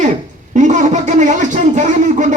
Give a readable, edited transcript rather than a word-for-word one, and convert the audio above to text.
ఇంకొక పక్కన ఎలక్షన్ జరగనీయకుండా.